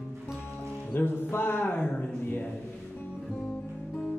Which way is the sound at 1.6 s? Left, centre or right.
Left.